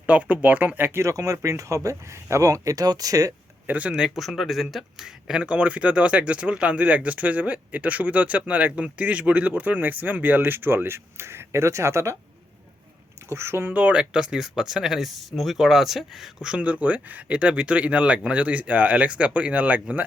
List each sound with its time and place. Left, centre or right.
0.0 s speech: centre
1.0 s speech: right
3.7 s speech: right
3.9 s speech: centre; by 12.1 s right
13.2 s speech: right
13.7 s speech: centre